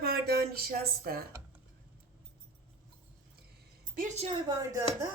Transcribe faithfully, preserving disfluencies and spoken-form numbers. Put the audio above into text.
Bardağı nişasta, bir çay bardağı da